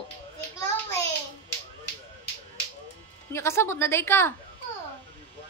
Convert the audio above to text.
Si Chloe. Nya kasabot na day ka. Oh.